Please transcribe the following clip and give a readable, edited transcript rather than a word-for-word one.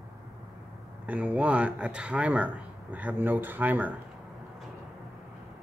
And want a timer. I have no timer.